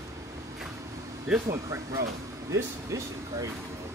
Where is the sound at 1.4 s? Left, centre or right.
Right.